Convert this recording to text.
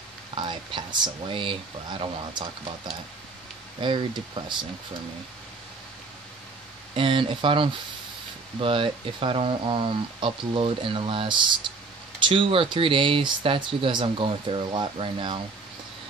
I pass away, but I don't want to talk about that. Very depressing for me. And if I don't upload in the last 2 or 3 days, that's because I'm going through a lot right now.